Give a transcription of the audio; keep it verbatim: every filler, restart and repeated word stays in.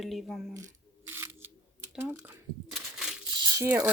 Лівами. Так. Ще.